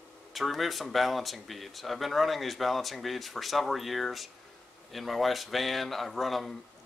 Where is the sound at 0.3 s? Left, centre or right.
Centre.